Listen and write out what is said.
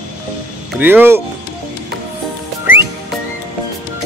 Rio.